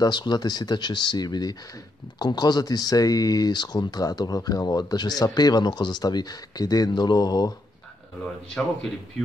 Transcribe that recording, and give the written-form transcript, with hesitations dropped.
Da Scusate siete accessibili, con cosa ti sei scontrato per la prima volta? Cioè, sapevano cosa stavi chiedendo loro? Allora, diciamo che le più